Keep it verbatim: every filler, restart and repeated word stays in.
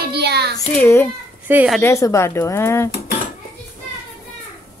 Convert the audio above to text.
Sì? Sì, adesso vado, eh.